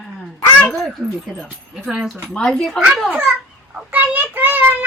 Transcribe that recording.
দাদা একটু রেখে দাও। এখানে এসো। মাছ দিয়ে খাবে তো? ওখানে।